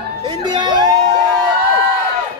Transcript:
India!